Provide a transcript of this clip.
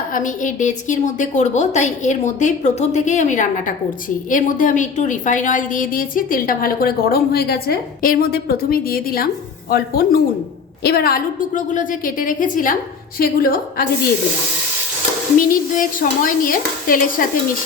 আমি এই ডেচকির মধ্যে করব, তাই এর মধ্যেই প্রথম থেকেই আমি রান্নাটা করছি। এর মধ্যে আমি একটু রিফাইন অয়েল দিয়ে দিয়েছি, তেলটা ভালো করে গরম হয়ে গেছে। এর মধ্যে প্রথমেই দিয়ে দিলাম অল্প নুন। এবার আলুর টুকরোগুলো যে কেটে রেখেছিলাম সেগুলো আগে দিয়ে দিলাম। মিনিট দুয়েক সময় নিয়ে তেলের সাথে মিশিয়ে।